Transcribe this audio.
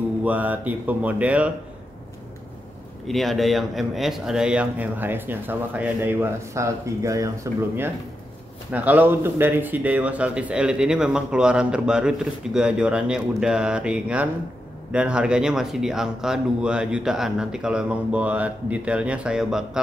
Dua tipe model. Ini ada yang MS, ada yang MHS-nya, sama kayak Daiwa Sal 3 yang sebelumnya. Nah, kalau untuk dari si Daiwa Saltist Elite ini memang keluaran terbaru, terus juga jorannya udah ringan dan harganya masih di angka 2 jutaan. Nanti kalau emang buat detailnya saya bakal